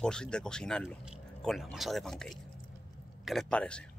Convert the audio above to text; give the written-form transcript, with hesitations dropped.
De cocinarlo con la masa de pancake. ¿Qué les parece?